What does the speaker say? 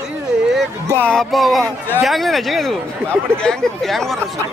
बाबा वा, गँग नाही का तू? आपण गँगवर.